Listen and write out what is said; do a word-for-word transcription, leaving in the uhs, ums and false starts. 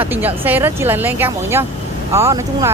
Tình trạng xe rất chi là lên gang mọi người nhá. Đó, nói chung là.